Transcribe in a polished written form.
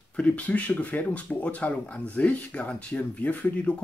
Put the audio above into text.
Für die psychische Gefährdungsbeurteilung an sich garantieren wir für die